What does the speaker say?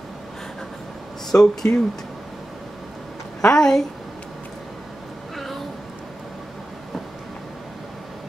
So cute. Hi.